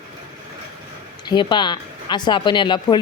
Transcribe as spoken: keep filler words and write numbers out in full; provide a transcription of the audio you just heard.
हे पहा, असं आपण याला फोल्ड.